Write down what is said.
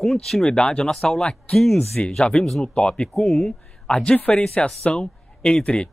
Continuidade à nossa aula 15. Já vimos no tópico 1 a diferenciação entre